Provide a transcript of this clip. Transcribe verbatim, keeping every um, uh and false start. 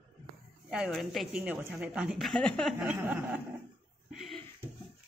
要有人被叮了，我才会帮你喷。